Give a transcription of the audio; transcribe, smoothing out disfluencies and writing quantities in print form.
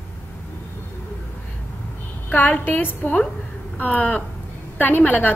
1/4 teaspoon தனி மிளகாய்.